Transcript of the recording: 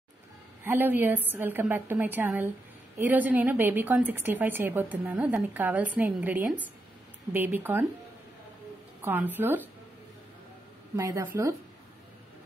Hello viewers, welcome back to my channel. ఈరోజు నేను baby corn 65 చేయబోతున్నాను. దానికి కావాల్సిన ingredients baby corn, cornflour, maida flour.